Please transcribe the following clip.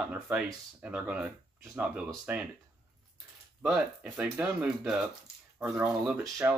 In their face, and they're going to just not be able to stand it. But if they've done moved up, or they're on a little bit shallow